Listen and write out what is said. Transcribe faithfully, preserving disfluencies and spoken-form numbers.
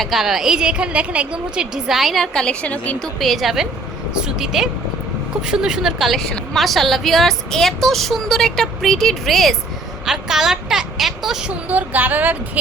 গারারা। এই যে এখানে দেখেন, একদম হচ্ছে ডিজাইনার কালেকশনও কিন্তু পেয়ে যাবেন শ্রুতিতে। খুব সুন্দর সুন্দর কালেকশন, মাশাআল্লাহ। ভিউয়ার্স, এত সুন্দর একটা প্রিটি ড্রেস আর কালারটা এত সুন্দর, গারারার।